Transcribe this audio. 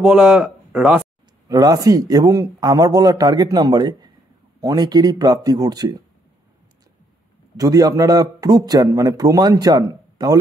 বলা রাশি এবং আমার বলা টার্গেট নাম্বারে অনেকেরই প্রাপ্তি ঘটছে। যদি আপনারা প্রুফ চান, মানে প্রমাণ চান, তাহলে।